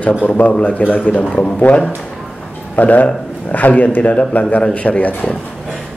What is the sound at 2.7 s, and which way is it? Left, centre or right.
A man's voice, left.